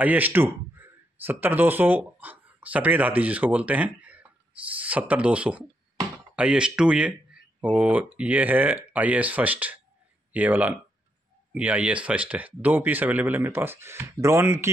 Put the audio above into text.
IS2 70-200 सफ़ेद हाथी जिसको बोलते हैं, 70-200 IS2 ये, और ये है IS first, ये वाला, ये IS first है। दो पीस अवेलेबल है मेरे पास। ड्रोन की।